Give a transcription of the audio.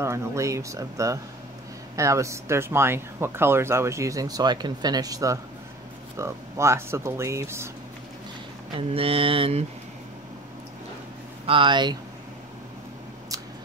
On the leaves of the, and I was, there's my, what colors I was using so I can finish the last of the leaves. And then I